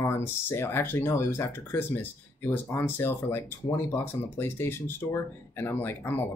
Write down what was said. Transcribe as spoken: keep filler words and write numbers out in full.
On sale. Actually, no, it was after Christmas. It was on sale for like twenty bucks on the PlayStation Store, and I'm like, I'm all